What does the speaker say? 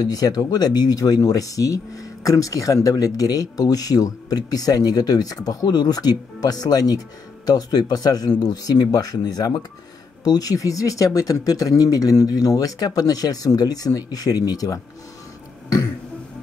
10 года объявить войну России. Крымский хан Давлет-Гирей получил предписание готовиться к походу. Русский посланник Толстой посажен был в Семибашенный замок. Получив известие об этом, Петр немедленно двинул войска под начальством Голицына и Шереметьева.